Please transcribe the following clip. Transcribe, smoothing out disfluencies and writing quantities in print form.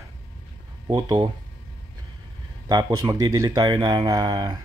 Photo. Tapos magdi-delete tayo ng